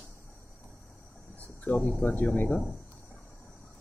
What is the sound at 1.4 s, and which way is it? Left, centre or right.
Cricket, left.